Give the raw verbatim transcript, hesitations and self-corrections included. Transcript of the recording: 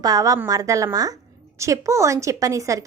బావా మరదలమా చెప్పు అని చెప్పనేసరికి.